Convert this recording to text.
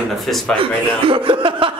In a fist fight right now.